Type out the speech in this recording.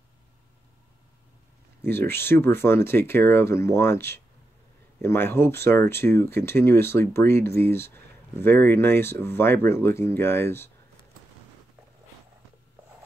These are super fun to take care of and watch. And my hopes are to continuously breed these very nice, vibrant looking guys.